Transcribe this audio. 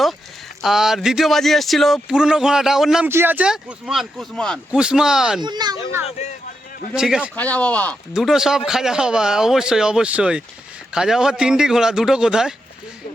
আর দ্বিতীয় বাজি এসেছিল পুরনো ঘোড়াটা, ওর নাম কি আছে? কুসমান, কুসমান। কুসমান। ঠিক আছে। খাজা বাবা। দুটো সব খাজা বাবা, অবশ্যই অবশ্যই। খাজা বাবা তিনটি ঘোড়া, দুটো কোথায়?